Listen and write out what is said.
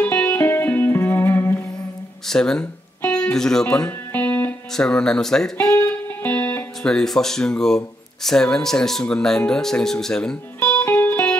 7 दुईचोटि open, 7 र 9मा slide, त्यसपछि first स्ट्रिङको 7, second स्ट्रिङको 9 र second स्ट्रिङको 7।